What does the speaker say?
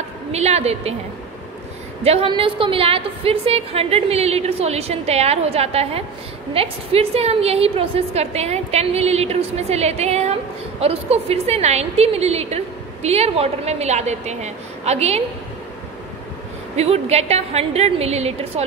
मिला देते हैं। जब हमने उसको मिलाया तो फिर से एक 100 मिलीलीटर सॉल्यूशन तैयार हो जाता है। नेक्स्ट फिर से हम यही प्रोसेस करते हैं, 10 मिलीलीटर उसमें से लेते हैं हम और उसको फिर से 90 millilitre clear water में मिला देते हैं। Again we would get a 100 millilitre.